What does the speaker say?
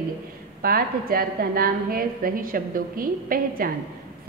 पाठ 4 का नाम है सही शब्दों की पहचान।